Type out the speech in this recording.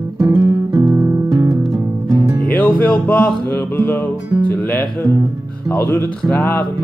Heel veel bagger bloot te leggen, al doet het graven.